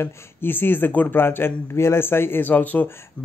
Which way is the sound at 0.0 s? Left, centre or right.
Left.